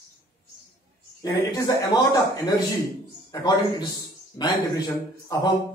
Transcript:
यानी it is the amount of energy according to its main definition. अब हम